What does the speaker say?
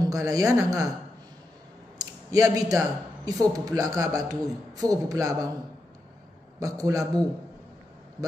Mongala ya na nga ya bita, il faut kopupulaka bato oyo, il faut kopupulaka bango bakolabo.